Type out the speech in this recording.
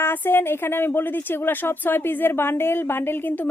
আছেন এখানে আমি বলে দিচ্ছি, এগুলো সব 6 পিসের বান্ডেল। বান্ডেল কিন্তু।